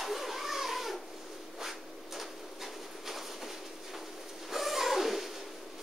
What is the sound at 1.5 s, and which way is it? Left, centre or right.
Printer, centre.